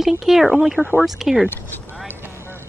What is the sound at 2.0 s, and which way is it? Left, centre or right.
Vehicle, right.